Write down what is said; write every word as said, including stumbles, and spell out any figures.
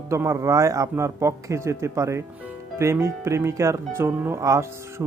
মোকদ্দমার রায় আপনার পক্ষে যেতে পারে। প্রেমিক প্রেমিকার জন্য আজ।